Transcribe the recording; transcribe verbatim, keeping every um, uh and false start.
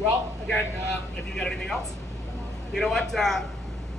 Well, again, uh, if you got anything else, you know what? Uh,